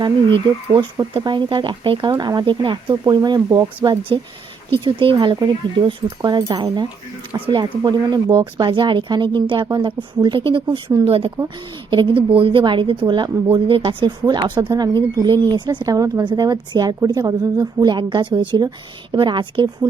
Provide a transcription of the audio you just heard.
আমি video post করতে পারিনি তার একটাই কারণ, আমাদের এখানে এত পরিমাণে বক্স বাজছে, কিছুতেই ভালো করে ভিডিও শ্যুট করা যায় না। আসলে এত পরিমাণে বক্স বাজে। আর এখানে কিন্তু এখন দেখো ফুলটা কিন্তু খুব সুন্দর, দেখো এটা কিন্তু বৌদিদের বাড়িতে তোলা, বৌদিদের গাছের ফুল, অসাধারণ। আমি কিন্তু তুলে নিয়ে এসেছিলাম, সেটা বললাম তোমাদের সাথে একবার শেয়ার করি যে কত সুন্দর ফুল এক গাছ হয়েছিল। এবার আজকের ফুল।